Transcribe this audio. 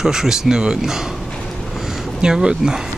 Що щось не видно? Не видно.